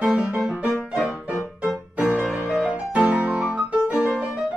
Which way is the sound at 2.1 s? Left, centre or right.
Centre.